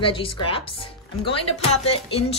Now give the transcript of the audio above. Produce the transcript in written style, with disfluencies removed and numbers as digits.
Veggie Scraps. I'm going to pop it into